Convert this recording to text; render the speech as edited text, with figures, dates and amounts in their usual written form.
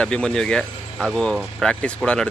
ಅಭಿಮನ್ಯುಗೆ ಹಾಗೂ ಪ್ರಾಕ್ಟೀಸ್ ಕೂಡ.